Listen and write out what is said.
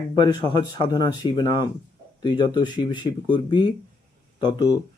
একবারে সহজ সাধনা শিব নাম। তুই যত শিব শিব করবি তত।